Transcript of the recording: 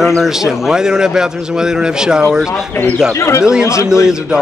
I don't understand why they don't have bathrooms and why they don't have showers, and we've got millions and millions of dollars.